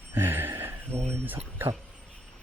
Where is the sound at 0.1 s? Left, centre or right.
Right.